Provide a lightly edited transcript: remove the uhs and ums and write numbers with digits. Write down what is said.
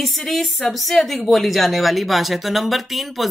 तीसरी सबसे अधिक बोली जाने वाली भाषा है। तो नंबर 3।